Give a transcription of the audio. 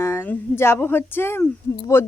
যাব হচ্ছে।